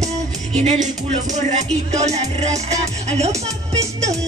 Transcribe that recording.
Tiene el culo forradito la rata. A los papitos.